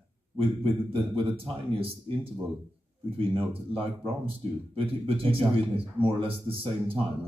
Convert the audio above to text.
With the tiniest interval between notes, like Brahms do, but you do it more or less the same time.